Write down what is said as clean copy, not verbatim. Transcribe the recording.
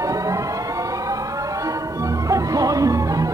E poi.